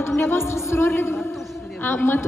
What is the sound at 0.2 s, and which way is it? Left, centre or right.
A woman's voice, left.